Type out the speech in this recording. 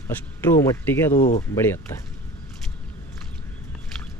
ಅಷ್ಟರ ಮಟ್ಟಿಗೆ ಅದು ಬೆಳೆಯುತ್ತೆ.